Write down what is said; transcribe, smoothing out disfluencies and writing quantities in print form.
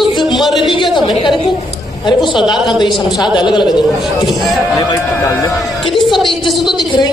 मर नहीं गया था। मैंने कहा अरे वो सरदार खान था, ये शमशाद अलग अलग है दोनों। कहती सब एक जैसे तो दिख रहे।